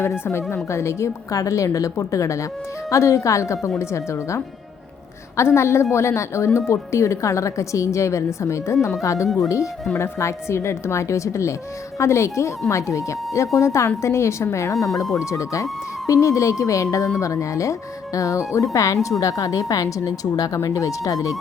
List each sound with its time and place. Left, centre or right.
0.5 s a woman's voice: left
5.4 s a woman's voice: left
9.9 s a woman's voice: left